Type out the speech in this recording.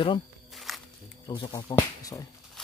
Ron. Rusak apa? Besok.